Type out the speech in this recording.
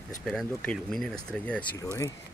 Esperando que ilumine la estrella de Siloé.